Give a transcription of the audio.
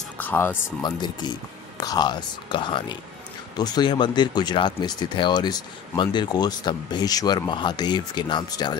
खास मंदिर की खास कहानी। दोस्तों, यह मंदिर गुजरात में स्थित है और इस मंदिर को स्तंभेश्वर महादेव के नाम से जाना।